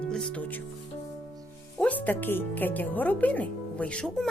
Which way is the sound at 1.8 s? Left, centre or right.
Centre.